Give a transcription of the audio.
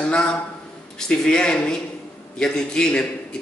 Ξανά στη Βιέννη, γιατί εκεί είναι η